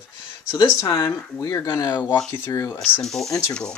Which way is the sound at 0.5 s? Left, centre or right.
Left.